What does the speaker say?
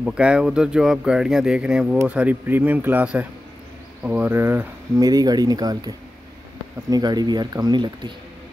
बकाया उधर जो आप गाड़ियाँ देख रहे हैं वो सारी प्रीमियम क्लास है, और मेरी गाड़ी निकाल के, अपनी गाड़ी भी यार कम नहीं लगती।